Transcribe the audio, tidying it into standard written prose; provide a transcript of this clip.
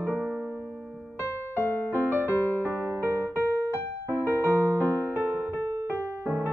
(no speech)